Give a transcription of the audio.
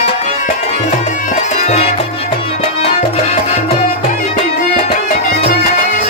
(no speech)